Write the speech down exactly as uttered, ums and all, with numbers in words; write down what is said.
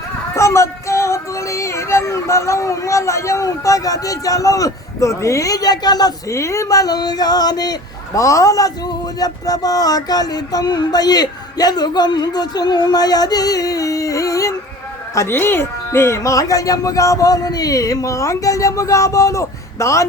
చమత్కాతులీరందలం మలయం పగతి చలం దుదీయ కల సీమలు గాని బాలసూర్య ప్రభాకలితం వై ఎలుగొందుచున్నయది. అది నీ మాంగళ్యము కాబోలు, నీ మాంగళ్యము కాబోలు దాని.